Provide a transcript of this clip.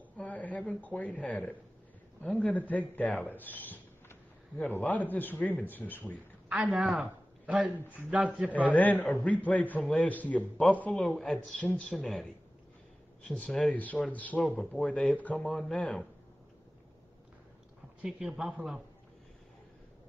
I haven't quite had it. I'm going to take Dallas. We got a lot of disagreements this week. I know. It's not surprising. And then a replay from last year, Buffalo at Cincinnati. Cincinnati started slow, but boy, they have come on now. I'm taking Buffalo.